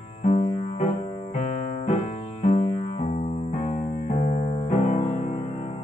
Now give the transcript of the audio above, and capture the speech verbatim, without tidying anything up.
(no speech)